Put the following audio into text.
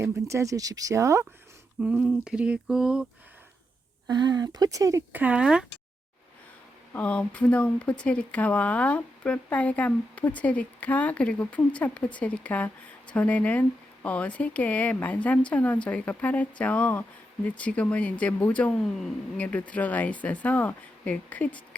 문자 주십시오. 그리고 포체리카, 분홍 포체리카와 빨간 포체리카 그리고 풍차 포체리카 전에는 3개에 13,000원 저희가 팔았죠. 근데 지금은 이제 모종으로 들어가 있어서.